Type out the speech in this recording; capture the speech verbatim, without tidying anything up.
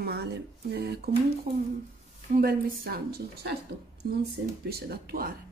Male, è comunque un, un bel messaggio, certo, non semplice da attuare.